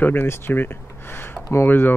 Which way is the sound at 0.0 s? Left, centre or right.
Left.